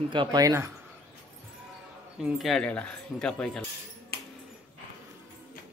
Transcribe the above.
ఇంకా పైన ఇంకా ఇంకా పైకి.